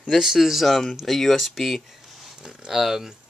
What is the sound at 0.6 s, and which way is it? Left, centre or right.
Speech, centre.